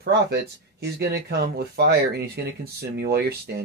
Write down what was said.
Prophets, he's going to come with fire and he's going to consume you while you're standing.